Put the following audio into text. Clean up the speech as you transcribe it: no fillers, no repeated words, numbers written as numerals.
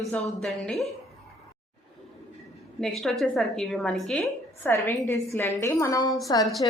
Use అవుద్దండి. Next వచ్చేసరికి ఇవి మనకి సర్వింగ్ డిష్లు అండి. మనం సర్వ్.